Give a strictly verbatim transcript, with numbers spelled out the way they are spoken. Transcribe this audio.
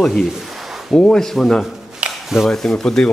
Ось вона. Давайте ми подивимося.